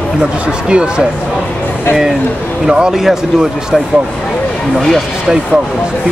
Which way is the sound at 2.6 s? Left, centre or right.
Centre.